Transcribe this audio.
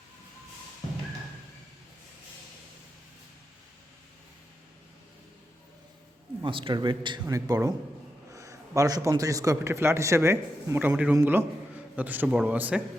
Master bed অনেক বড়। 1250 square ফিটের ফ্ল্যাট হিসেবে মোটামুটি রুমগুলো যথেষ্ট বড় আছে।